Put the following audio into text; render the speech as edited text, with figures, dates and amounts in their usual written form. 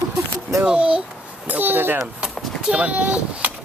No. No, put it down. Come on.